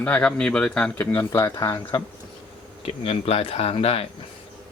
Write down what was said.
ได้ครับมีบริการเก็บเงินปลายทางครับ เก็บเงินปลายทางได้